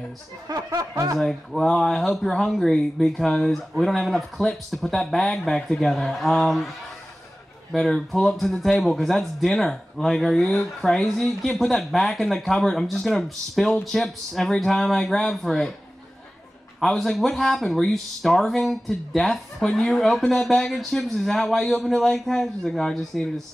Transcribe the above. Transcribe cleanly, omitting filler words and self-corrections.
I was like, well, I hope you're hungry because we don't have enough clips to put that bag back together. Better pull up to the table because that's dinner. Like, are you crazy? You can't put that back in the cupboard. I'm just going to spill chips every time I grab for it. I was like, what happened? Were you starving to death when you opened that bag of chips? Is that why you opened it like that? She's like, no, I just needed a